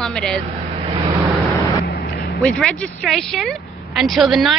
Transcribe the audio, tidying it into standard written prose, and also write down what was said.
Kilometres. With registration until the